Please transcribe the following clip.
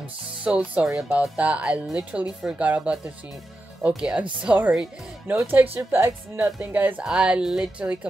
I'm so sorry about that. I literally forgot about the sheep. Okay, I'm sorry. No texture packs, nothing, guys. I literally